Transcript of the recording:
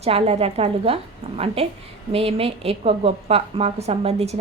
చాలా రకాలుగా అంటే మేమే ఎక్కువ గొప్ప, మాకు సంబంధించిన.